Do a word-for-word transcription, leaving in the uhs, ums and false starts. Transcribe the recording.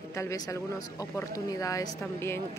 Y tal vez algunas oportunidades también.